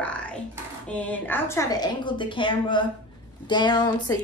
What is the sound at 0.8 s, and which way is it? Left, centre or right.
A woman's voice, centre.